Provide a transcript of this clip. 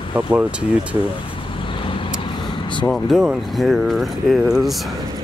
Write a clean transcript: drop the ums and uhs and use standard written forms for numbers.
Upload it to YouTube. So what I'm doing here is